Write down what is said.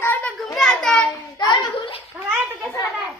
घूमने आते हैं। तो कैसा लगा है?